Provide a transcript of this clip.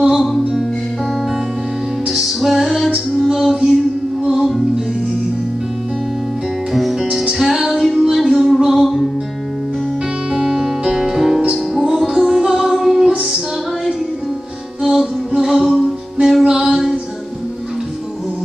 To swear to love you only, to tell you when you're wrong, to walk along beside you, though the road may rise and fall.